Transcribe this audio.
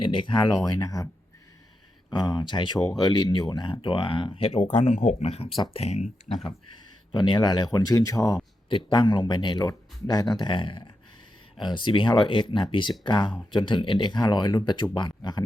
NX 500 นะครับ ใช้โช้ค Öhlins อยู่นะฮะตัว HO 916 นะครับ sub tank นะครับ ตัวนี้หลายๆคนชื่นชอบติดตั้งลงไปในรถได้ตั้งแต่CB 500X นะปี 19 จนถึง NX 500 รุ่นปัจจุบันนะครับ